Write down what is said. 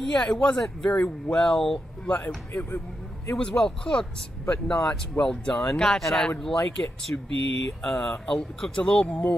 Yeah, it wasn't very well. It was well cooked, but not well done. Gotcha. And I would like it to be cooked a little more.